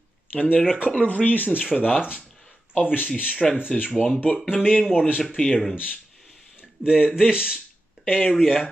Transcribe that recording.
And there are a couple of reasons for that. Obviously, strength is one, but the main one is appearance. This area